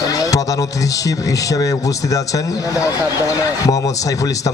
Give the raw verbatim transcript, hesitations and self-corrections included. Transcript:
প্রধান অতিথি হিসেবে উপস্থিত আছেন মোহাম্মদ সাইফুল ইসলাম।